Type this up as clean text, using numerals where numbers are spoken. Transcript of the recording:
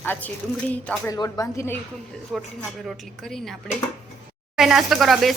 આ છે ડુંગળી. તો આપણે લોટ બાંધીને રોટલીનો આપણે રોટલી કરીને આપણે નાસ્તો કરવા બેસી.